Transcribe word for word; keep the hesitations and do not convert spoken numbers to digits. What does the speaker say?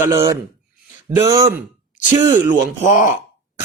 ริญ เดิมชื่อหลวงพ่อ